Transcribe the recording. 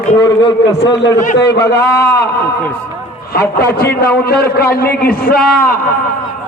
पोरग कसं लढतंय बघा. हाताची नवदर काढली किस्सा.